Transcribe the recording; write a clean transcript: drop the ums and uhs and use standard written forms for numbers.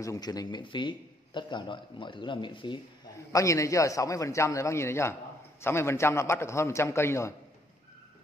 Dùng truyền hình miễn phí, tất cả mọi thứ là miễn phí. Bác nhìn thấy chưa? 60% rồi, bác nhìn thấy chưa? 60% nó bắt được hơn 100 kênh rồi.